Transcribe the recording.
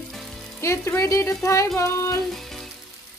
Get ready the table.